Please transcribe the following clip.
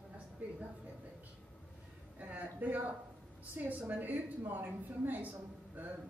Nästa bild där, Fredrik. Det jag ser som en utmaning för mig som